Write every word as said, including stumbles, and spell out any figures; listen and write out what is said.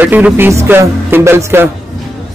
Thirty rupees का थिम्बल्स का।